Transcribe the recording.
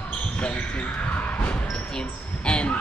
17, 18, and.